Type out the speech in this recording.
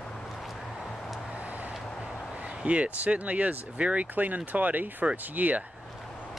Yeah, it certainly is very clean and tidy for its year.